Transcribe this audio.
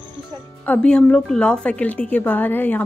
अभी हम लोग लॉ फैकल्टी के बाहर है। यहाँ।